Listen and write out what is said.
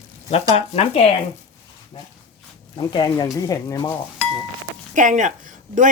แล้วก็น้ำแกง นะ น้ำแกงอย่างที่เห็นในหม้อนะแกงเนี่ยด้วย